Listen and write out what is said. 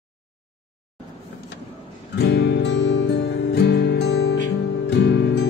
(no speech)